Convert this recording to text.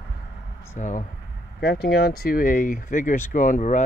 So grafting onto a vigorous growing variety.